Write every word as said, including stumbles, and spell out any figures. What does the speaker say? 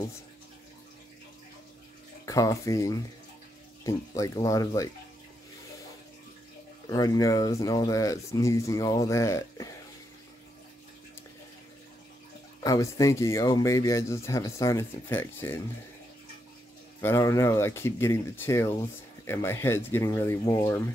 Coughing, and like a lot of like runny nose and all that, sneezing, all that. I was thinking, oh, maybe I just have a sinus infection. But I don't know, I keep getting the chills and my head's getting really warm.